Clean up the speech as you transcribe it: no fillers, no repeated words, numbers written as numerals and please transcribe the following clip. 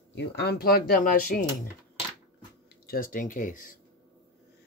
You unplug the machine, just in case.